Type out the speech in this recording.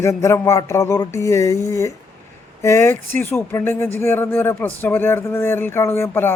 നിരന്തരം water authority AE, AXE, superintending engineer എന്നിവരെ പ്രശ്നപരിഹാരത്തിന് നേരിൽ കാണുകയും പരാതി.